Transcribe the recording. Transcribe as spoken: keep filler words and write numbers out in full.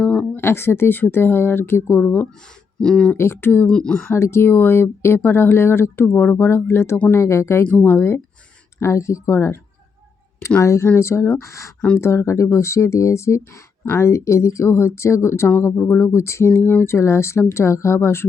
একসাথেই শুতে হয়, আর কি করব। একটু আর কি ও এ পাড়া হলে আর একটু বড় পাড়া হলে তখন একা একাই ঘুমাবে, আর কি করার। আর এখানে চলো আমি তরকারি বসিয়ে দিয়েছি, আর এদিকেও হচ্ছে জামা কাপড়গুলো গুছিয়ে নিয়ে আমি চলে আসলাম চা খাওয়া বাসন।